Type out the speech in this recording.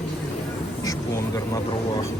Шпондер на дровах.